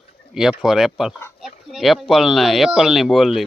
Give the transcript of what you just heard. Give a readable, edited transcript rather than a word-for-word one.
A for apple. Apple ને એપલની બોલી.